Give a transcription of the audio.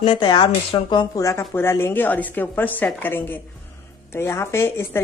अपने तैयार मिश्रण को हम पूरा का पूरा लेंगे और इसके ऊपर सेट करेंगे। तो यहाँ पे इस तरीके।